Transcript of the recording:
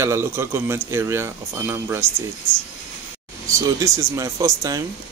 Local Government Area of Anambra State. So this is my first time.